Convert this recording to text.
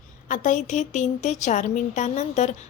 आता इथे 3 ते 4 मिनिटांनंतर.